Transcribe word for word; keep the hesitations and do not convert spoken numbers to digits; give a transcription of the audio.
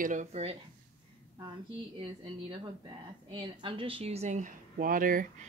Get over it. Um, he is in need of a bath, and I'm just using water.